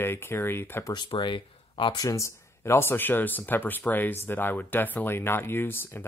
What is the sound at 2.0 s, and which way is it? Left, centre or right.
Speech, left.